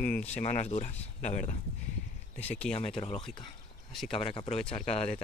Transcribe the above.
Semanas duras, la verdad, de sequía meteorológica. Así que habrá que aprovechar cada detalle.